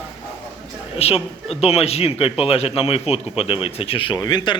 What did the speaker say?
Щоб дома з жінкою полежать, на мою фотку подивитися, чи що? В інтернеті.